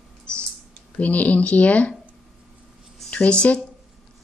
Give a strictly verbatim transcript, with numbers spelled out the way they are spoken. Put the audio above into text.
Bring it in here, twist it.